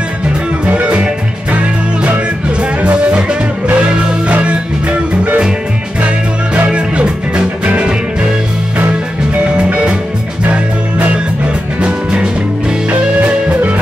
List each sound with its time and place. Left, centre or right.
0.7 s music: right
3.0 s music: right
5.9 s music: right
9.6 s music: right
10.4 s music: right
11.8 s music: right